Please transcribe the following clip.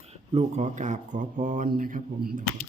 ลูกขอกราบขอพรนะครับผมเดี๋ยวขอ